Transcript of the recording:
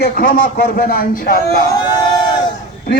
ক্ষমা করবে না ইনশাআল্লাহ।